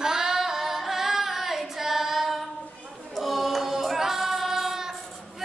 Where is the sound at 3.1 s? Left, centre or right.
Centre.